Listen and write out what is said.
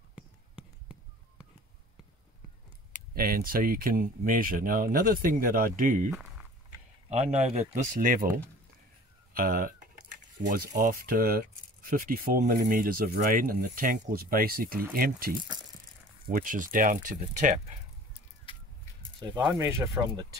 And so you can measure. Now, another thing that I do, I know that this level was after 54 millimeters of rain and the tank was basically empty, which is down to the tap. So if I measure from the